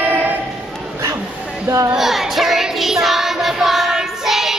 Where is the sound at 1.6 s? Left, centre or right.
Right.